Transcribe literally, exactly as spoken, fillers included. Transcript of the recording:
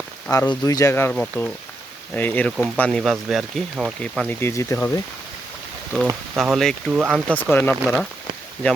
আরও দুই জায়গার মতো এরকম পানি বাঁচবে আর কি, আমাকে পানি দিয়ে যেতে হবে। তো তাহলে একটু আন্দাজ করেন আপনারা যে।